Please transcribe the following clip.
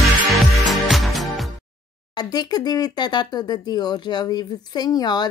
A dica de literatura de hoje é o livro Senhora.